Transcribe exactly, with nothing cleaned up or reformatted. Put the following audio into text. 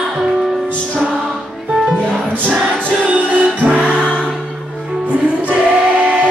Strong, we are returned to the ground in the day.